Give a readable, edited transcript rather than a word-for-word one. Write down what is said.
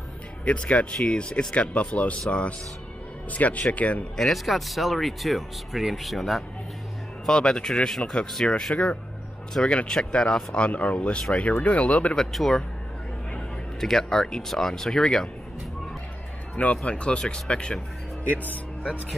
It's got cheese, it's got buffalo sauce, it's got chicken, and it's got celery too. It's pretty interesting on that. Followed by the traditional Coke Zero Sugar. So we're going to check that off on our list right here. We're doing a little bit of a tour to get our eats on. So here we go. You know, upon closer inspection, that's